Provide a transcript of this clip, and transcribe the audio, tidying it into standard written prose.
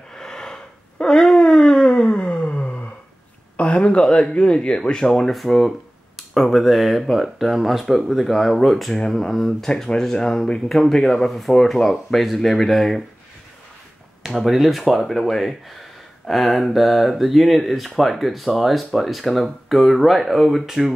I haven't got that unit yet, which I wanted for over there, but I spoke with the guy, I wrote to him on text message, and we can come and pick it up after 4 o'clock basically every day. But he lives quite a bit away, and the unit is quite good size, but it's gonna go right over to